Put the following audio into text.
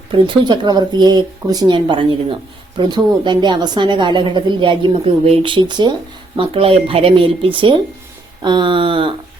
പൃഥു ചക്രവർത്തിയെ കുറിച്ച് ഞാൻ പറഞ്ഞിരുന്നു. പൃഥു തന്റെ അവസാന കാലഘട്ടത്തിൽ രാജ്യമൊക്കെ ഉപേക്ഷിച്ച് മക്കളെ ഭരമേൽപ്പിച്ച്.